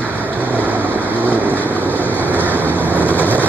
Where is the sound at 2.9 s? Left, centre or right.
Left.